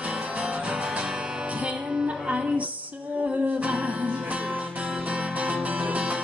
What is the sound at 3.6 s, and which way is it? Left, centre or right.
Music, right.